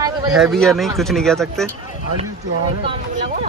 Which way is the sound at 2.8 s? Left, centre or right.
Centre.